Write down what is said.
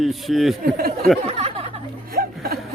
시.